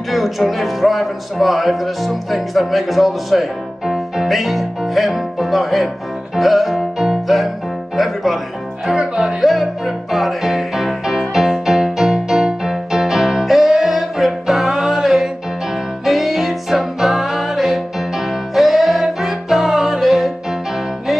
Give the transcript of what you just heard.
Do to live, thrive and survive, there are some things that make us all the same. Me, him, but not him. Her, them, everybody. Everybody. Everybody. Everybody needs somebody. Everybody.